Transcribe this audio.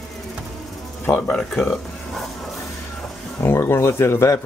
Probably about a cup. And we're going to let that evaporate.